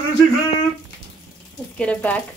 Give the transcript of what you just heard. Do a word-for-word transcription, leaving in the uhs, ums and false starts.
Let's get it back.